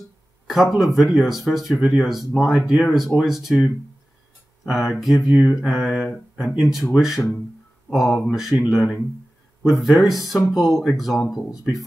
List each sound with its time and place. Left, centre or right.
0.5 s speech: centre
5.6 s a sound: centre
6.3 s speech: centre